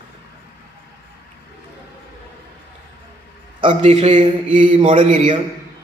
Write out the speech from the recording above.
आप देख रहे हैं ये मॉडल एरिया।